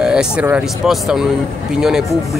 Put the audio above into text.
Essere una risposta a un'opinione pubblica.